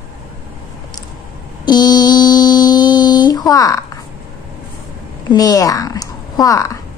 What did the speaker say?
一画，两画。